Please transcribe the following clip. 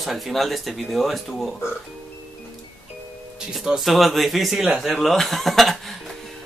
Al final de este video estuvo chistoso. Estuvo difícil hacerlo.